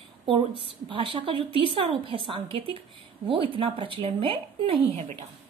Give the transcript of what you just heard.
और भाषा का जो तीसरा रूप है सांकेतिक, वो इतना प्रचलन में नहीं है बेटा।